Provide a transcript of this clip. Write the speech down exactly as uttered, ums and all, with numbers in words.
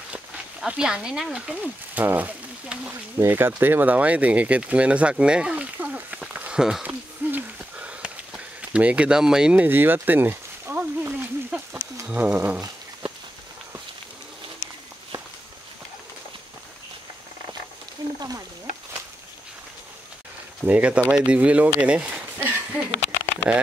අපි යන්නේ නම් ඔතනින්. හා. මේකත් එහෙම තමයි ඉතින්. ඒකෙත් වෙනසක් නෑ. මේකේ ධම්ම ඉන්නේ ජීවත් වෙන්නේ. ඔව් මේ ලෑලි. හා. එන්න පමද. මේක තමයි දිව්‍ය ලෝකේ නේ. ඈ.